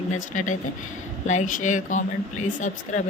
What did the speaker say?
నచ్చినట్టయితే like, share, comment, please subscribe.